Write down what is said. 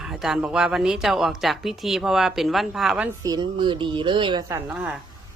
อาจารย์บอกว่าวันนี้จะออกจากพิธีเพราะว่าเป็นวันพระวันศีลมือดีเลยว่าสั่นเนาะค่ะ